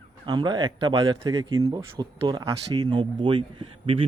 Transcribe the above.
আমরা একটা বাজার থেকে কিনবো 70, 80, 90 বিভিন্ন।